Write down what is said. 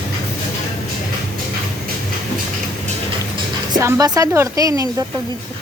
Sa Ambassador, te, nindot to dito.